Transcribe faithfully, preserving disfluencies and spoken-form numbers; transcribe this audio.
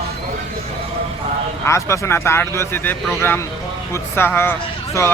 आजपासून आता आठ दिवस इथे प्रोग्राम उत्साह सोहळा.